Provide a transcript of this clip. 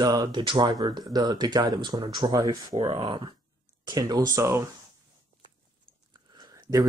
The driver, the guy that was going to drive for Kendall. So there.